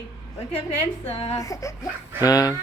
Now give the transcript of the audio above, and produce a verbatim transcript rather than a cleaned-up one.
Okay friends. ఆ.